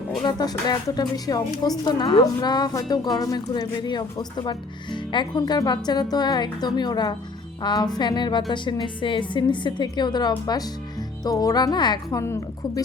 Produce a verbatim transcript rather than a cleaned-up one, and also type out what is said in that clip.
ওরা তো আসলে এতটা বেশি অভ্যস্ত না, আমরা হয়তো গরমে ঘুরে বেরিয়ে অভ্যস্ত, বাট এখনকার বাচ্চারা তো একদমই ওরা ফ্যানের বাতাসের নিচে, এসির নিচে থেকে ওদের অভ্যাস। তো ওরা না এখন খুব।